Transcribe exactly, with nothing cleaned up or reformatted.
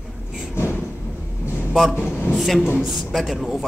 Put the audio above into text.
برضو symptoms pattern over.